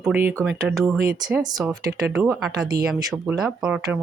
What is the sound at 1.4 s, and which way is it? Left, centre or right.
Speech, centre.